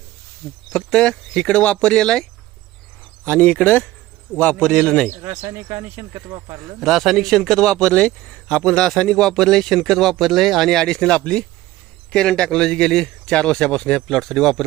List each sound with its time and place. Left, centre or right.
0.7 s a man's voice: centre
3.2 s speech: left
4.4 s a man's voice: centre
5.2 s speech: right
6.3 s a man's voice: right
6.7 s a man's voice: centre